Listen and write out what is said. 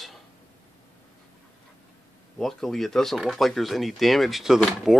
Luckily, it doesn't look like there's any damage to the board.